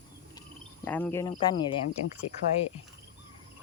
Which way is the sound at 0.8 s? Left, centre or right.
Centre.